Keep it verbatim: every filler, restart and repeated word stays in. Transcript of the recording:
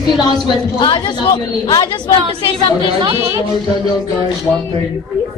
Few last words before I just want, I just want to say something. Okay, I just want to tell you guys one thing.